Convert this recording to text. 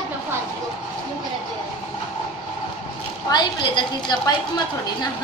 Pipe ले जाती, pipe में थोड़ी ना।